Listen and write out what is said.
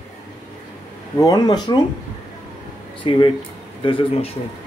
You want mushroom? See, wait, this is mushroom.